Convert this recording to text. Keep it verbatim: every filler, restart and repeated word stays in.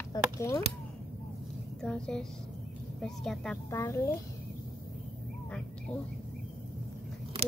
Ok. Entonces, pues que a taparle aquí.